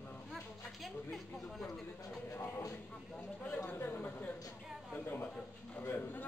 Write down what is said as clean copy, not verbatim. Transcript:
Unha cousa, ¿quién es bombonas de A ver.